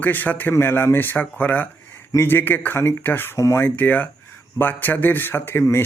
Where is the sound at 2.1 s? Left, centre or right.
Left.